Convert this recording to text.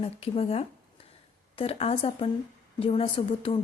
नक्की बघा. तर आज आपण जेवणासोबत तोंडी.